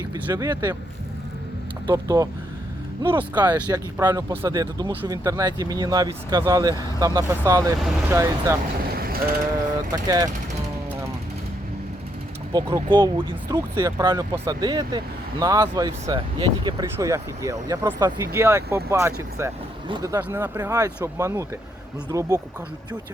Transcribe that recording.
Їх підживити. Тобто, ну, розкажеш, як їх правильно посадити, тому що в інтернеті мені навіть сказали, там написали, виходить, таке покрокову інструкцію, як правильно посадити, назва і все. Я тільки прийшов, я офигел. Я просто офигел, як побачив це. Люди навіть не напрягають, щоб обманути. Ну, з другого боку, кажуть, тьотя.